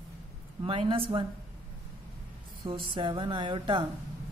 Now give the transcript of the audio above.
Minus 1. So 7 iota.